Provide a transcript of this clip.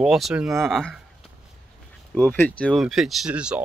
Water in that. There will be pictures.